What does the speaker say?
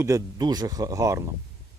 Буде дуже гарно.